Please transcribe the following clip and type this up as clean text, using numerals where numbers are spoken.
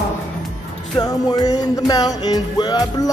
Somewhere in the mountains where I belong.